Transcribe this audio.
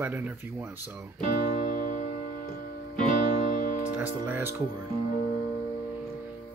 Flat in there if you want. So that's the last chord.